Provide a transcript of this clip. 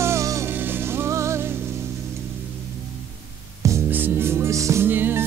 Снилось мне.